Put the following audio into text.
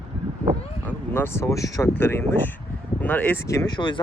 Abi bunlar savaş uçaklarıymış. Bunlar eskimiş, o yüzden.